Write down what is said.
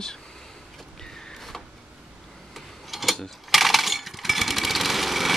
This is.